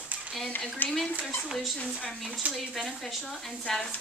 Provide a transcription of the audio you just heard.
And agreements or solutions are mutually beneficial and satisfactory.